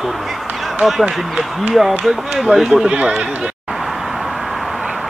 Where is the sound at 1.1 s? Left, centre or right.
Centre.